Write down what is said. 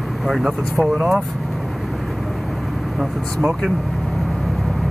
All right, nothing's falling off. Nothing's smoking.